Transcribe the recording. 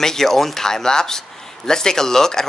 Make your own time lapse? Let's take a look at